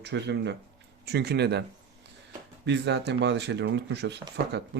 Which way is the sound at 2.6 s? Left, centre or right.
Right.